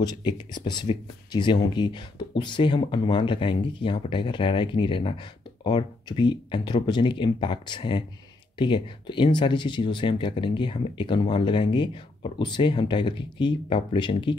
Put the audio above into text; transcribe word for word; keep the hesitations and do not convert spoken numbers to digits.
कुछ एक स्पेसिफिक चीज़ें होंगी, तो उससे हम अनुमान लगाएंगे कि यहाँ पर टाइगर रह रहा है कि नहीं रहना। तो और जो भी एंथ्रोपोजेनिक इम्पैक्ट्स हैं, ठीक है, तो इन सारी चीज़ों से हम क्या करेंगे, हम एक अनुमान लगाएंगे और उससे हम टाइगर की, की पॉपुलेशन की।